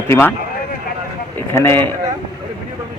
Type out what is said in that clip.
প্রতিমা এখানে।